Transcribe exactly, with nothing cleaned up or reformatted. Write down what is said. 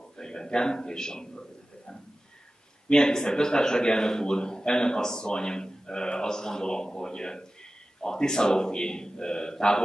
Könyveken és a munkafüzeteken. Milyen tisztelt köztársasági elnök úr, elnök asszony, azt gondolom, hogy a Tiszalófi tábor.